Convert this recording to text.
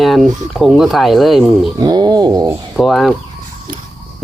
นโค้งสุดท้ายเลยมื้อนี้ โอ้ เพราะว่า